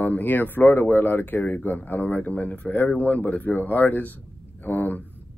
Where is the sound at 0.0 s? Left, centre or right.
Left.